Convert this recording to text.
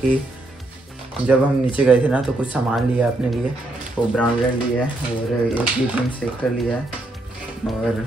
कि जब हम नीचे गए थे ना तो कुछ सामान लिया अपने लिए, वो ब्राउन ब्रेड लिया है और एक ही जिम सेक कर लिया है और।